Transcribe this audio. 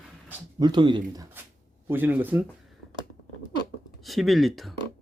물통이 됩니다. 보시는 것은 11리터.